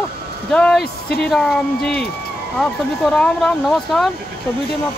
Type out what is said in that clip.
जय श्री राम जी। आप सभी को राम राम, नमस्कार। तो वीडियो में।